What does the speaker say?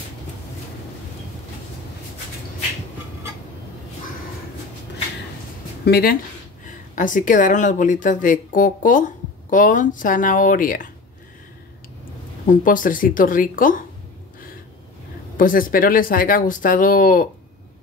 Miren, así quedaron las bolitas de coco con zanahoria. Un postrecito rico. Pues espero les haya gustado.